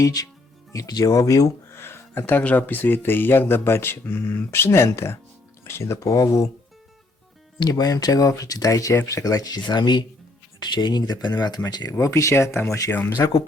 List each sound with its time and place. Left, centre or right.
0.0 s speech: left
1.7 s a sound: left
2.4 s speech: left
7.6 s speech: left
11.9 s speech: left
13.1 s speech: left